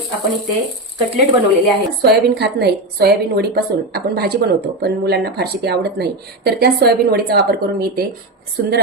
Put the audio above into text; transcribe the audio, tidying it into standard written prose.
आपण इथे कटलेट बनवलेले आहे. सोयाबीन खात नाही, सोयाबीन वडीपासून आपण भाजी बनवतो, पण मुलांना फारशी ती आवडत नाही, तर त्या सोयाबीन वडीचा वापर करून मी इथे सुंदर.